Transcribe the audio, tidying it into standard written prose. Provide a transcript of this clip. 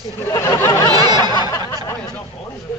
Sorry, it's not bones.